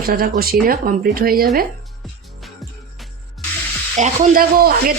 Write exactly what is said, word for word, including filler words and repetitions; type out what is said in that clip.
মশলাটা কষিয়ে নেওয়া কমপ্লিট হয়ে যাবে। এখন দেখো, আগে।